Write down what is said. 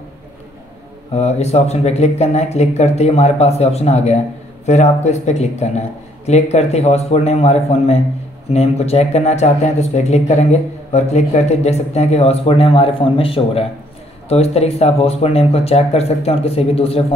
इस ऑप्शन पे क्लिक करना है। क्लिक करते ही हमारे पास ये ऑप्शन आ गया है। फिर आपको इस पर क्लिक करना है। क्लिक करते ही हॉटस्पॉट नेम हमारे फ़ोन में नेम को चेक करना चाहते हैं तो इस पर क्लिक करेंगे और क्लिक करते ही देख सकते हैं कि हॉटस्पॉट नेम हमारे फ़ोन में शो हो रहा है। तो इस तरीके से आप हॉटस्पॉट नेम को चेक कर सकते हैं और किसी भी दूसरे फ़ोन।